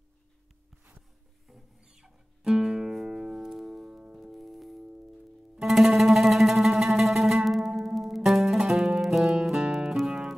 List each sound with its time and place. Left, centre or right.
1.9 s music: centre
3.9 s music: centre
4.2 s music: centre